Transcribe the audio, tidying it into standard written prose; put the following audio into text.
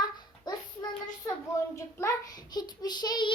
Islanırsa boncuklar hiçbir şey.